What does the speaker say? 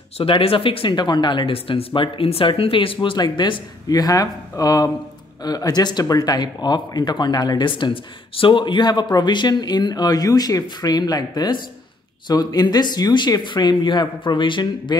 So that is a fixed intercondylar distance. But in certain facebows like this, you have adjustable type of intercondylar distance. So you have a provision in a U-shaped frame like this. So in this U-shaped frame, you have a provision.